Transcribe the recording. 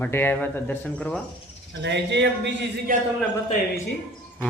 મઢે આવ્યા હતા દર્શન કરવા. અને હજી એક બીજી જગ્યા તમને બતાવી છે.